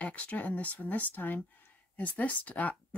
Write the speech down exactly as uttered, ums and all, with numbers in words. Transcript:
extra in this one this time is this, uh,